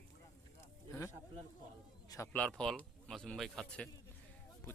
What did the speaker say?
হ্যাঁ? শাপলার ফল। শাপলার ফল মাসুম ভাই খাচ্ছে।